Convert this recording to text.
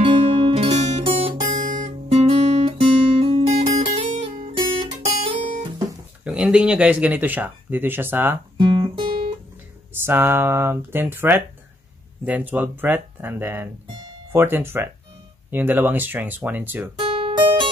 Yung ending niya guys, ganito siya. Dito siya sa 10th fret, then 12th fret, and then 14th fret. Yung dalawang strings, 1 and 2.